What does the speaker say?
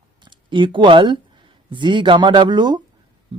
Equal G gamma W.